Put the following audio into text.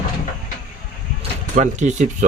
วันที่